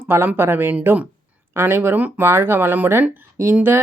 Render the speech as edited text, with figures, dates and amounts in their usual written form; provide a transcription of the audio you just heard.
வளம் பெற வேண்டும். அனைவரும் வாழ்க வளமுடன். இந்த